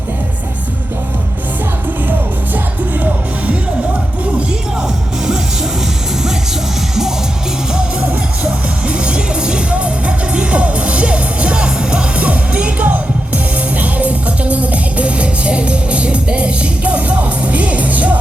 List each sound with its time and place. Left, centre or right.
3.0 s music: right
8.9 s music: right
12.1 s music: right
12.8 s music: right